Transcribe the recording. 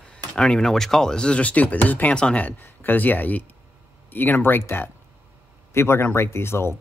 I don't even know what you call this. This is just stupid. This is pants on head. Because, yeah, you're going to break that. People are going to break these little